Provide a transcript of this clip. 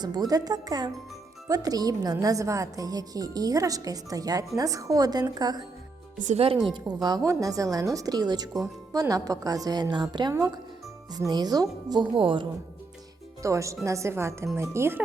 Буде таке. Потрібно назвати, які іграшки стоять на сходинках. Зверніть увагу на зелену стрілочку. Вона показує напрямок знизу вгору. Тож називатиме іграшки.